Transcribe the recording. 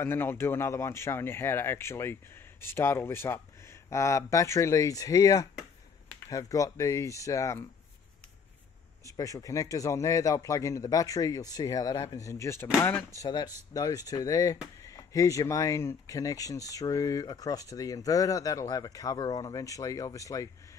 And then I'll do another one showing you how to actually start all this up. Battery leads here have got these special connectors on there. They'll plug into the battery. You'll see how that happens in just a moment. So that's those two there. Here's your main connections through across to the inverter. That'll have a cover on eventually, obviously.